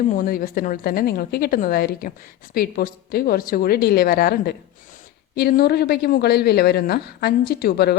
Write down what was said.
3 ദിവസത്തിനുള്ളിൽ തന്നെ നിങ്ങൾക്ക് കിട്ടുന്നതായിരിക്കും. സ്പീഡ് പോസ്റ്റ് കുറച്ചുകൂടി ഡിലേ വരാറുണ്ട്. 200 രൂപയ്ക്ക് മുകളിൽ വില വരുന്ന 5 ട്യൂബറുകൾ.